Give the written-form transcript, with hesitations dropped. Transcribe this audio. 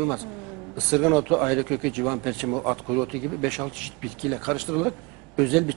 Olmaz. Isırgan otu, ayrı kökü, civan perçemi, at kuyruğu otu gibi 5-6 çeşit bitkiyle karıştırılarak özel bir